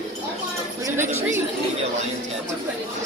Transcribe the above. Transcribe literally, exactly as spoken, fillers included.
Look at the tree.